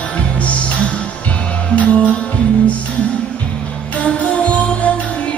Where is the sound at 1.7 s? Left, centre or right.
Left.